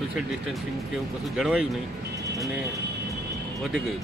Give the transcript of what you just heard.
Social distancing કે એવું કશું જળવાયું નહીં અને વધી ગયું.